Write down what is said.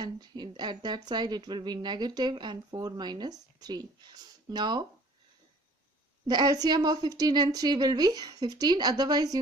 And at that side it will be negative, and 4 minus 3. Now the LCM of 15 and 3 will be 15. Otherwise you